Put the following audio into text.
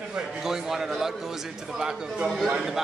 going on, and a lot goes into the back of.